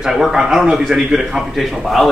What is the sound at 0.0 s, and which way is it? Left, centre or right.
A man's voice, centre.